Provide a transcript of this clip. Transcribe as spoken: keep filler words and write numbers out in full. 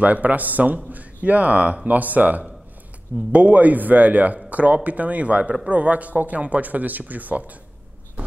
Vai para ação e a nossa boa e velha crop também vai, para provar que qualquer um pode fazer esse tipo de foto.